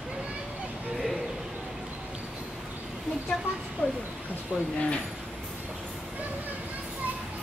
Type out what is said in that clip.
めっちゃ賢いよ。賢いね。